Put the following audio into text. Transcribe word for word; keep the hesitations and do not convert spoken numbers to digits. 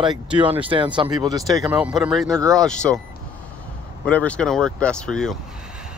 But I do understand some people just take them out and put them right in their garage, so whatever's gonna work best for you.